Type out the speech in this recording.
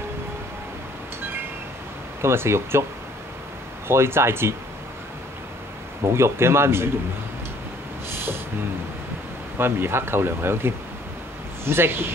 今日食肉粥，開齋節，冇肉嘅媽咪。嗯，媽咪黑扣糧響添，唔食。